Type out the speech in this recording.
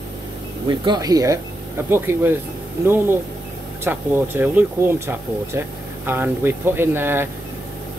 We've got here a bucket with normal tap water, lukewarm tap water, and we've put in there